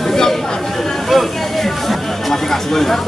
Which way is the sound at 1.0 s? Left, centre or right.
Centre.